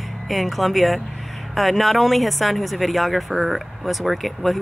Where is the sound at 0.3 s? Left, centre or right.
Centre.